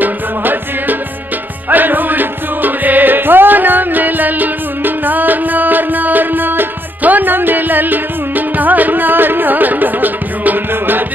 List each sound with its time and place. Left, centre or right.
0.0 s music: right